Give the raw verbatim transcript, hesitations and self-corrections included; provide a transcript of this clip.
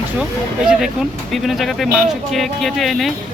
এই যে দেখুন, বিভিন্ন জায়গাতে মাংস কেটে এনে।